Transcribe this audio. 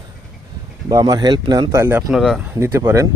বা আমার হেল্প নেন, তাহলে আপনারা নিতে পারেন।